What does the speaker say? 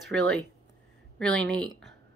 It's really, really neat.